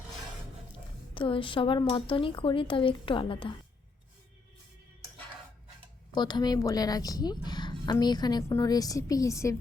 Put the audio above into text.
তো সবার মতনই করি, তবে একটু আলাদা। প্রথমেই বলে রাখি, আমি এখানে কোনো রেসিপি হিসেবে।